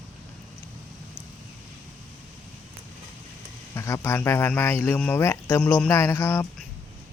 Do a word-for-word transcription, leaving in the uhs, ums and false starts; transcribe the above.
นะครับ ผ่านไปผ่านมาอย่าลืมมาแวะเติมลมได้นะครับ